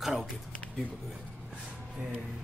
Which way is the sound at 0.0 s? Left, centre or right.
Centre.